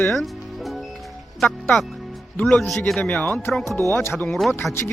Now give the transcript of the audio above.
딱딱 눌러주시게 되면 트렁크 도어 자동으로 닫히게.